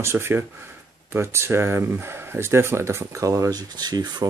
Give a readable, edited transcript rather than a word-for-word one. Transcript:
Honest with you, but it's definitely a different colour, as you can see from.